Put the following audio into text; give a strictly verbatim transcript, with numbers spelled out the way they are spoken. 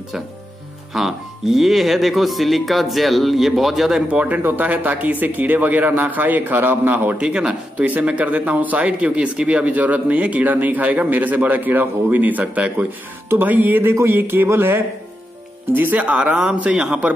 अच्छा हाँ, ये है देखो सिलिका जेल, ये बहुत ज्यादा इंपॉर्टेंट होता है ताकि इसे कीड़े वगैरह ना खाए, ये खराब ना हो, ठीक है ना। तो इसे मैं कर देता हूँ साइड, क्योंकि इसकी भी अभी जरूरत नहीं है, कीड़ा नहीं खाएगा, मेरे से बड़ा कीड़ा हो भी नहीं सकता है कोई। तो भाई ये देखो ये केबल है जिसे आराम से यहाँ पर।